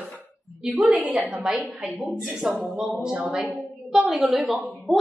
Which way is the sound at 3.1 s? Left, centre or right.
Centre.